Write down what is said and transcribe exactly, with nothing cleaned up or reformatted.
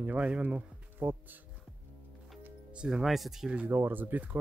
Нива, именно под седемнайсет хиляди долара за биткоин.